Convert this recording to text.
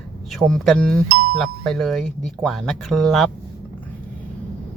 ชมกันหลับไปเลยดีกว่านะครับ